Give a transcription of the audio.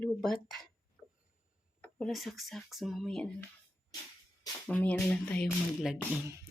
Lubat. Wala saksak. So mamaya na lang. Mamaya na lang tayo mag-login.